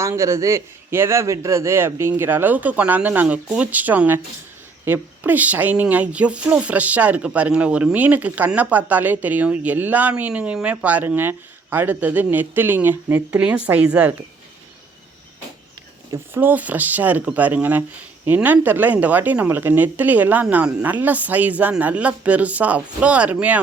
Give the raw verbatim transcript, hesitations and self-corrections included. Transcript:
வாங்குறது, எதை விடுறது அப்படிங்கிற அளவுக்கு கொண்டாந்து நாங்கள் குவிச்சிட்டோங்க. எப்படி ஷைனிங்காக எவ்வளோ ஃப்ரெஷ்ஷாக இருக்குது பாருங்களேன். ஒரு மீனுக்கு கண்ணை பார்த்தாலே தெரியும். எல்லா மீனுங்குமே பாருங்கள். அடுத்தது நெத்திலிங்க. நெத்திலியும் சைஸாக இருக்குது. எவ்வளோ ஃப்ரெஷ்ஷாக இருக்குது பாருங்களேன். என்னன்னு தெரில, இந்த வாட்டி நம்மளுக்கு நெத்திலி எல்லாம் நான் நல்ல சைஸாக நல்ல பெருசாக அவ்வளோ அருமையாக.